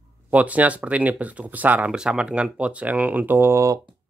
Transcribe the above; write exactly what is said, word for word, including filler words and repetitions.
Pouchnya seperti ini, cukup besar, hampir sama dengan pouch yang untuk.